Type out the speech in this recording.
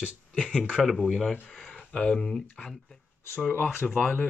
Just incredible, you know. And so after Violet,